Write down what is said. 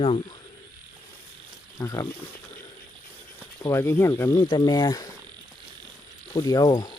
น้อง นะครับ เพราะว่าอยู่เฮียนก็มีแต่แม่ ผู้เดียว